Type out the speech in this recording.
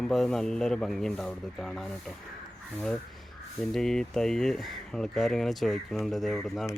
അത് നല്ലൊരു ഭംഗിയുണ്ടാവും ഇത് കാണാൻ കേട്ടോ. നമ്മൾ ഇതിന്റെ ഈ തൈ ആൾക്കാരിങ്ങനെ ചോദിക്കുന്നുണ്ട്, ഇത് എവിടെ നിന്നാണ്.